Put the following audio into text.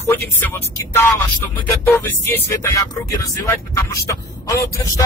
Находимся вот в Китала, что мы готовы здесь, в этой округе развивать, потому что он утверждает,